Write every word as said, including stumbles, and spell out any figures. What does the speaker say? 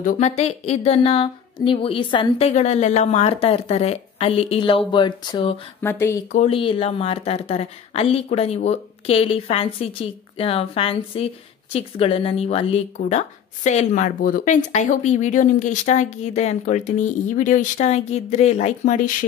ಮತ್ತೆ ಇದನ್ನ ನೀವು ಈ ಸಂತೆಗಳಲ್ಲೆಲ್ಲ ಮಾರ್ತಾ ಇರ್ತಾರೆ, ಅಲ್ಲಿ ಈ ಲವ್ ಬರ್ಡ್ಸು ಮತ್ತೆ ಈ ಕೋಳಿ ಎಲ್ಲ ಮಾರ್ತಾ ಇರ್ತಾರೆ. ಅಲ್ಲಿ ಕೂಡ ನೀವು ಕೇಳಿ ಫ್ಯಾನ್ಸಿ ಚೀಕ್ ಫ್ಯಾನ್ಸಿ ಚಿಕ್ಸ್ಗಳನ್ನು ನೀವು ಅಲ್ಲಿ ಕೂಡ ಸೇಲ್ ಮಾಡ್ಬೋದು. Friends, I hope ಈ ವಿಡಿಯೋ ನಿಮಗೆ ಇಷ್ಟ ಆಗಿದೆ ಅನ್ಕೊಳ್ತೀನಿ. ಈ ವಿಡಿಯೋ ಇಷ್ಟ ಆಗಿದ್ರೆ ಲೈಕ್ ಮಾಡಿ, ಶೇರ್.